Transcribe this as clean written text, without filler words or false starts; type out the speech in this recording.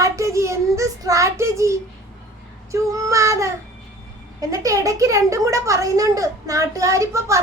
Strategy, എന്ത് strategy, ചുമ്മാതാ. എന്നിട്ട് ഇടയ്ക്ക് രണ്ടും കൂടെ പറയുന്നുണ്ട്, നാട്ടുകാരിപ്പോ.